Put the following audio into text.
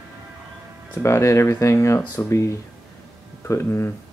That's about it. Everything else will be putting